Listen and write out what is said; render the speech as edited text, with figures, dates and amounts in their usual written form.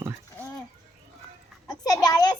ఒకసారి బ్యాగ్.